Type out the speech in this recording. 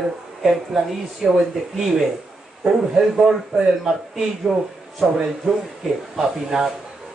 En planicie o en declive, urge el golpe del martillo sobre el yunque pa' afinar.